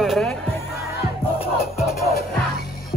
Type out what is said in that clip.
Right?